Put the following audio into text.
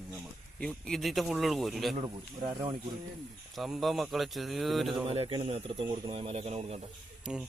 നമ്മൾ ഇതിത്തെ ഫുള്ളോട് പോരൂലേ? പോരും, ഒരു അരമണിക്കൂർ. സംഭവം മക്കളെ ചെറിയൊരു മലയാക്കാണ് നേതൃത്വം കൊടുക്കണം, മലയാക്കാനെ കൊടുക്കണ്ട.